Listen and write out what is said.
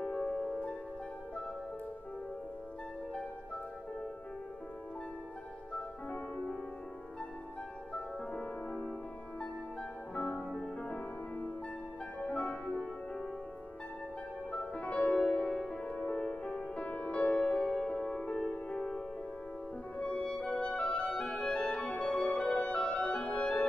(no speech)